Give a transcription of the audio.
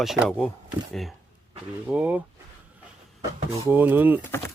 팥이라고. 예. 그리고 요거는